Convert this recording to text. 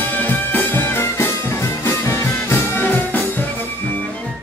(no speech)